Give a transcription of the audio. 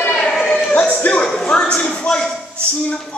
Let's do it. The Birds in Flight, scene.